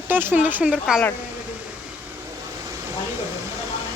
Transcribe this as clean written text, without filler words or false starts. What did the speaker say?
কত সুন্দর সুন্দর কালার।